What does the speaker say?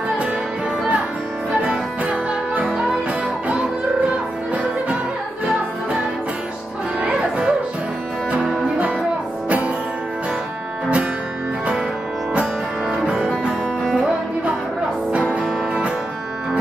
Небеса, скажешь, света глаза и полный рост, разбивая звезд, туда летишь, то не время, слушай, не вопрос. То не вопрос.